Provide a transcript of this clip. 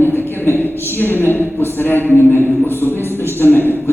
Такими щирими посередніми особистостями.